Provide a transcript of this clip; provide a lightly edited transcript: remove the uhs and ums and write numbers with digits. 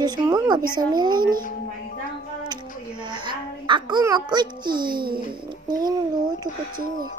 Semua nggak bisa milih nih. Aku mau kucing. Ini lucu kucingnya.